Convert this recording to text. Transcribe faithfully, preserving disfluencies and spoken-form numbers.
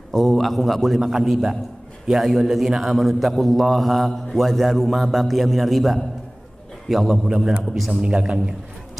Oh, aku nggak boleh makan riba. Ya ayyuhalladzina amanu taqullaha wa dharu ma baqiya minar riba. Ya Allah, mudah-mudahan aku bisa meninggalkannya.